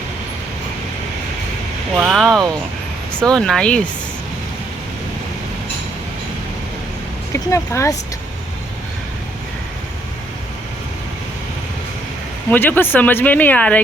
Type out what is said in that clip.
Wow, so nice. कितना fast. मुझे कुछ समझ में नहीं आ रहा है।